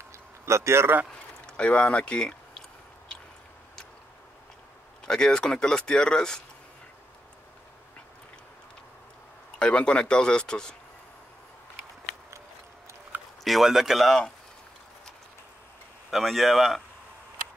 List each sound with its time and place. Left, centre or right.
0.5 s a man's voice: right
1.4 s speech: left
5.0 s speech: centre
9.6 s speech: left
13.4 s speech: centre
16.1 s speech: centre